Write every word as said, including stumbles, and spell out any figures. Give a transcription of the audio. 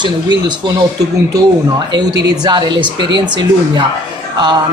Windows Phone otto punto uno e utilizzare le esperienze Lumia.